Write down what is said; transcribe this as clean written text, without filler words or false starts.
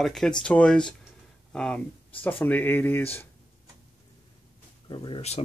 Lot of kids' toys, stuff from the 80s. Over here, some.